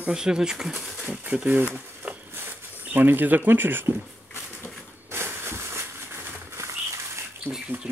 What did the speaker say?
Посылочка. Так, что-то я уже... Маленькие закончили, что ли? Действительно.